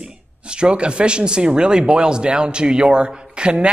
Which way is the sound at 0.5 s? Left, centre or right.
Right.